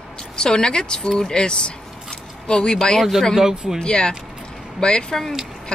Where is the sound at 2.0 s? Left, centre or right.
Centre.